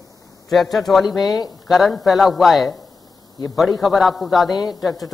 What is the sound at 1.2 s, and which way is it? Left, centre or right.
Speech, left.